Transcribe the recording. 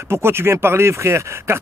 Pourquoi tu viens parler, frère? Car